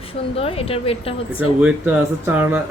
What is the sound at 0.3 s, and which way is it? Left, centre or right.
Speech, left.